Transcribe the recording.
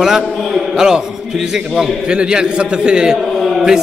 Voilà. Alors, tu disais que bon, tu viens de dire que ça te fait plaisir.